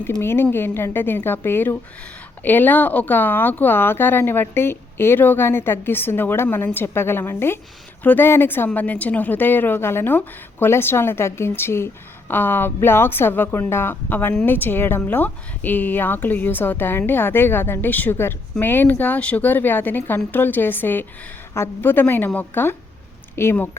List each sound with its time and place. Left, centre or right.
0.0 s speech: left